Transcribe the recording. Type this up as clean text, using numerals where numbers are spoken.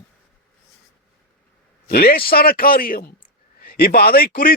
லேசான காரியம். இப்ப அதை குறித்து.